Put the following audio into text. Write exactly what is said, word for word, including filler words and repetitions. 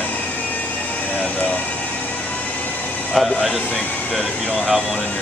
And um, I, I just think that if you don't have one in your